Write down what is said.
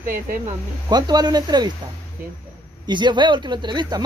Pesos, mami. ¿Cuánto vale una entrevista? 100 pesos. ¿Y si es feo el que lo entrevista?